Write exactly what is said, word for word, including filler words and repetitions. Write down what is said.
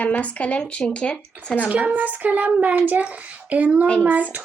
Tükenmez kalem çünkü sen anlat. Tükenmez kalem bence e, normal.